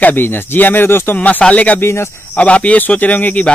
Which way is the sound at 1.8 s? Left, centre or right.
Left.